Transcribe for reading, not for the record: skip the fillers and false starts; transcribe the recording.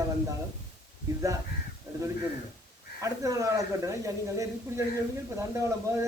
வந்தாலும் இதுதான் என்று சொல்லி சொன்னேன். அடுத்த நாள் ஆளை கேட்டேன், ஐயா நீங்கள் நேற்று இப்படி சொல்லி சொன்னீங்க, இப்போ தண்டவாளம்.